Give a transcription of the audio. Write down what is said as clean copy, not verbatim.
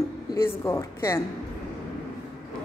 לסגור, כן.